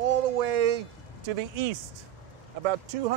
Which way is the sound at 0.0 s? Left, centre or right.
Right.